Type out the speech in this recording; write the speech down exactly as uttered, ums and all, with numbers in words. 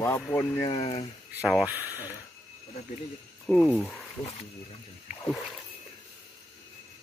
Babonnya. Sawah. Uh. Uh.